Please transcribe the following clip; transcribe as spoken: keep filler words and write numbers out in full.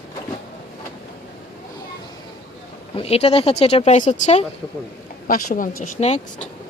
এটা দেখাচ্ছে, এটার প্রাইস হচ্ছে পাঁচশো পঞ্চাশ। পাঁচশো পঞ্চাশ। নেক্সট।